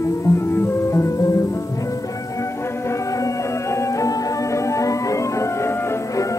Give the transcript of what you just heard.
(no speech)